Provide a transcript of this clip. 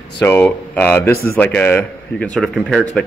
So this is like a, you can sort of compare it to the